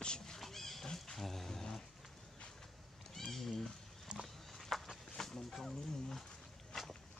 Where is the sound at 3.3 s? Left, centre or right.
Centre.